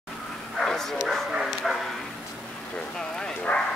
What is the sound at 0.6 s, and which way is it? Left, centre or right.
Speech, centre.